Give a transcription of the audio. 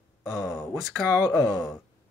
What's it called?